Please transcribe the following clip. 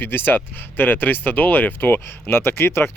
50-300 доларів, то на такий трактор.